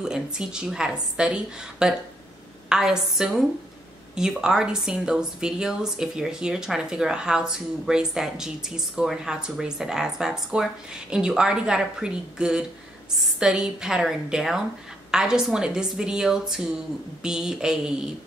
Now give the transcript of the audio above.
And teach you how to study, but I assume you've already seen those videos if you're here trying to figure out how to raise that GT score and how to raise that ASVAB score, and you already got a pretty good study pattern down. I just wanted this video to be a